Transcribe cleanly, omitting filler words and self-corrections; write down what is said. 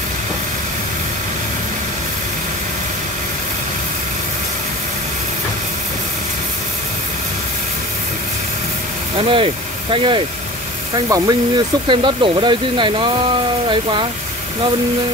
Em ơi, Khanh ơi, Khanh bảo Minh xúc thêm đất đổ vào đây chứ này nó ấy quá, nó.